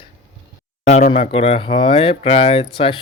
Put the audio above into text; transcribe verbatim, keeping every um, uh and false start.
ধারণা করা হয় প্রায় চারশো।